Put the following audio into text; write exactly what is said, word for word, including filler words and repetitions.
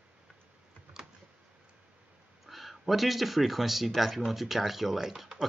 What is the frequency that we want to calculate?